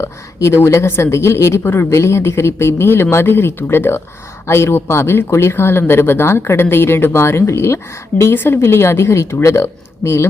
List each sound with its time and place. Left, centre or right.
0.0 s a woman's voice: left